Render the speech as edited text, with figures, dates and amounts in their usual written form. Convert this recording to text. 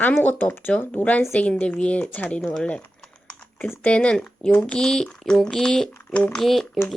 아무것도 없죠. 노란색인데 위에 자리는 원래. 그때는 여기, 여기, 여기, 여기.